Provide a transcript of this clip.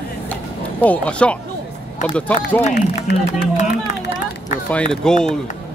Oh, a shot from the top draw. You'll find a goal.